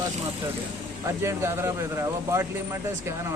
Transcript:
కోసం వస్తాడు అర్జెంట్గా అదరా బెదరా ఓ బాటిల్ ఇమ్మంటే స్కాన్.